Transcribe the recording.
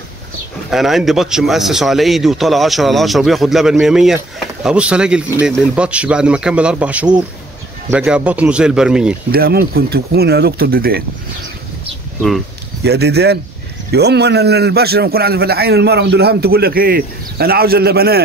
أنا عندي بطش مؤسسة على ايدي وطالع 10 على 10 وبياخد لبن 100 100. أبص الاقي البطش بعد ما كمل 4 شهور بقى بطنه زي البرميل. ده ممكن تكون يا دكتور ديدان. يا ديدان يا ام أنا البشر لما يكون عند الفلاحين المرة من دول هم تقول لك إيه، أنا عاوز اللبنات.